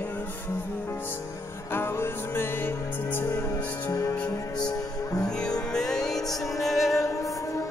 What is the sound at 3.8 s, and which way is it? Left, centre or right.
Music, left.